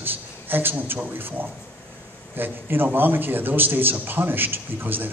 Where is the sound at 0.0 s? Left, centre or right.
Right.